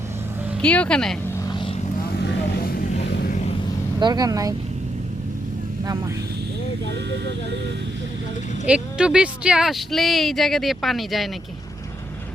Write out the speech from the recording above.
কি ওখানে দরকার নাই নামার। একটু বৃষ্টি আসলে এই জায়গা দিয়ে পানি যায় নাকি?